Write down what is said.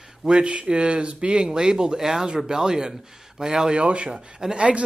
which is being labeled as rebellion by Alyosha. An